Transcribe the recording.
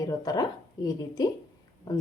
ಇರೋ ಥರ ಈ ರೀತಿ. ಒಂದು.